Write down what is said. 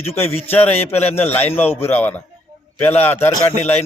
બીજું કંઈ વિચારે એ પહેલાં એમને લાઇનમાં ઊભી રહેવાના. પહેલાં આધાર કાર્ડની લાઈન.